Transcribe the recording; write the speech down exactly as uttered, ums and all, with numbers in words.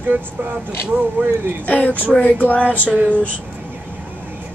Good spot to throw away these X-ray glasses.